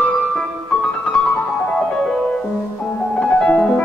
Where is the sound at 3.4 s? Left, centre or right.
Centre.